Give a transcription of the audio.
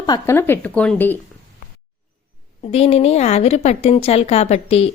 పక్కన పెట్టుకోండి. దీనిని ఆవిరి పట్టించాలి కాబట్టి.